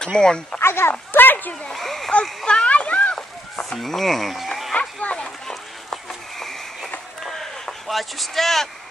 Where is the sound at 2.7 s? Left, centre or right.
Left.